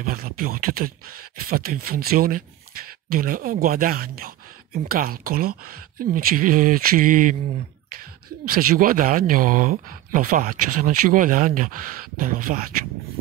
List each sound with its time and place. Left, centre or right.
0.0 s speech: right
8.5 s speech: right